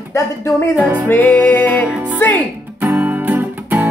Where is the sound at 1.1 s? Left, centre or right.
Left.